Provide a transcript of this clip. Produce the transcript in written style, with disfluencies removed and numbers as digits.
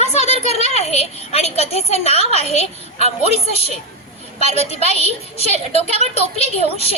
सादर करणार आहे आणि कथेचं नाव आहे आंबोळीचं शेत. पार्वतीबाई डोक्यावर टोपली घेऊन.